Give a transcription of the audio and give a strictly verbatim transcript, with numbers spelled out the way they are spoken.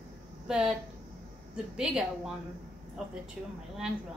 But the bigger one of the two, Mylandla,